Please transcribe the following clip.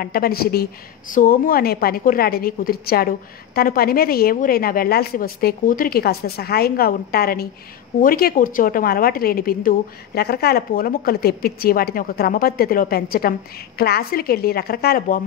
వంట మనిషిని, సోము అనే పనికుర్రాడిని కుదిర్చాడు. తను పని మీద ఏ ఊరైనా వెళ్లాల్సి వస్తే కూతురికి కాస్త సహాయంగా ఉంటారని. ఊరికే కూర్చోవటం అలవాటు లేని బిందు రకరకాల పూల మొక్కలు తెప్పించి వాటిని ఒక క్రమపద్ధతిలో పెంచటం, క్లాసులకెళ్ళి రకరకాల బొమ్మలు.